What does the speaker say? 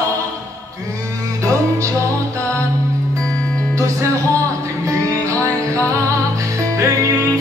Từ đống cho tàn, tôi sẽ hóa thành hình hài khác để những.